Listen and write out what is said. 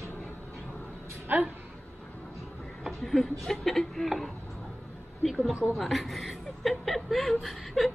Ah! Hindi ko makuha.